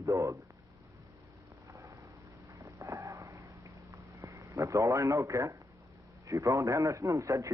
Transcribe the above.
Dog. That's all I know, Kent. She phoned Henderson and said she